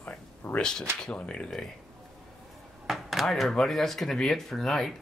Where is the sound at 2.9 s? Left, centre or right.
Centre.